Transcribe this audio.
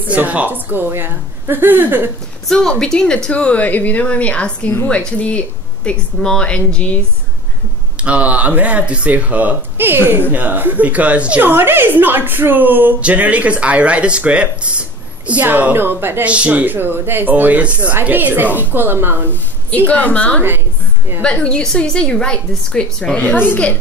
Yeah, So hot. Just go, yeah. So between the two, if you don't mind me asking, who actually takes more NGs? I'm gonna have to say her. Hey. Yeah, because No, that is not true. Generally, because I write the scripts. so Yeah, no, but that is not she true. That is not true. I think always gets it it's an wrong. equal amount. See, I'm so Equal amount? nice. Yeah. But you say you write the scripts, right? How do you get